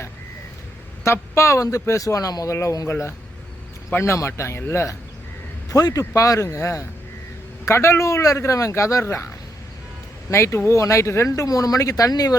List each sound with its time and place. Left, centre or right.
1.0 s a man's voice: left
5.6 s speech: left
10.3 s a man's voice: left
11.3 s speech: left